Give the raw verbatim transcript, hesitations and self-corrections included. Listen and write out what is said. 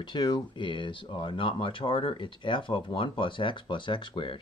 Two is uh, not much harder. It's f of one plus x plus x squared.